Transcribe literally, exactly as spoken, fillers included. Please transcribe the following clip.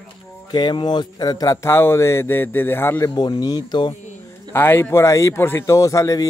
Que hemos tratado de, de, de dejarle bonito. Ahí por ahí, por si todo sale bien.